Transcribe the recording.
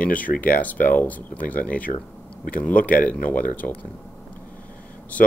Industry, gas valves, things of that nature. We can look at it and know whether it's open. So.